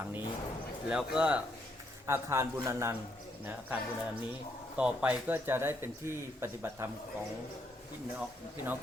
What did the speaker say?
ลังนี้ แล้วก็ อาคารบุญอนันต์นะอาคารบุญอนันต์นี้ต่อไปก็จะได้เป็นที่ปฏิบัติธรรมของพี่น้อง